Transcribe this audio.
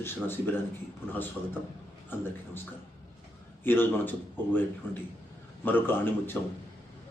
శిక్షణ శిబిరానికి పునః స్వాగతం. అందరికీ నమస్కారం. ఈరోజు మనం చెప్పుకోబోయేటువంటి మరొక ఆణిముత్యం.